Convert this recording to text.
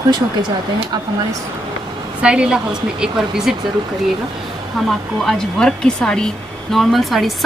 खुश होके जाते हैं। आप हमारे साई लीला हाउस में एक बार विजिट ज़रूर करिएगा। हम आपको आज वर्क की साड़ी, नॉर्मल साड़ी।